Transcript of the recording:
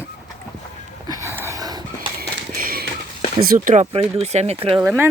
З утра пройдуся мікроелементами.